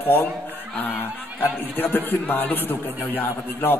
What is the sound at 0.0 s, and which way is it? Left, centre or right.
A man's voice, left.